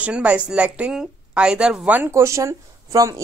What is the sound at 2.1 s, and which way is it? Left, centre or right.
Speech, right.